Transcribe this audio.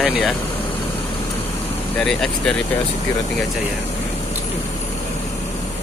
Ini ya. Dari X dari PO Sudiro Tingga Jaya.